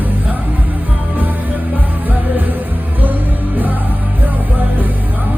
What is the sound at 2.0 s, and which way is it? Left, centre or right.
Music, right.